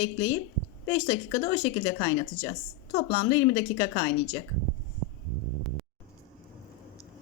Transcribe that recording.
Ekleyip 5 dakikada o şekilde kaynatacağız. Toplamda 20 dakika kaynayacak.